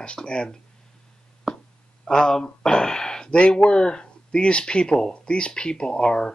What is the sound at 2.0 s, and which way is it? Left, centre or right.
Speech, centre.